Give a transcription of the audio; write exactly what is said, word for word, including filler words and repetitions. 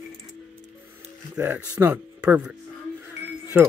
Like that, snug, perfect. So.